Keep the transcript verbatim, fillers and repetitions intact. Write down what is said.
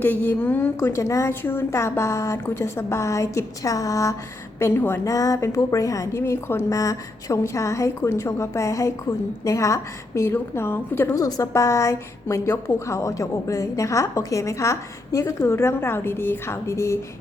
จะยิ้ม คุณจะหน้าชื่นตาบาน คุณจะสบาย จิบชา เป็นหัวหน้า เป็นผู้บริหารที่มีคนมาชงชาให้คุณ ชงกาแฟให้คุณนะคะ มีลูกน้อง คุณจะรู้สึกสบาย เหมือนยกภูเขาออกจากอกเลยนะคะ โอเคไหมคะ นี่ก็คือเรื่องราวดีๆ ข่าวดีๆ